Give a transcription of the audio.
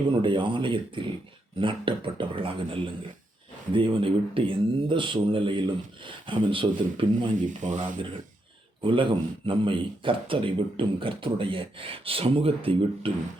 தேவனுடைய ஆலயத்தில் நாட்டப்பட்டவர்களாக நல்லுங்கள். தேவனை விட்டு எந்த சூழ்நிலையிலும் அவன் சோதரம் பின்வாங்கி போகாதீர்கள். உலகம் நம்மை கர்த்தரை விட்டும் கர்த்தருடைய சமூகத்தை விட்டும்.